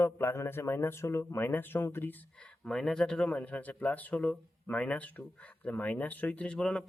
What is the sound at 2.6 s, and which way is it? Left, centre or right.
Speech, centre.